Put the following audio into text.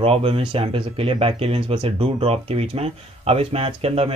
Raw women's championship के लिए Becky Lynch versus Doudrop के बीच में। अब इस मैच के अंदर।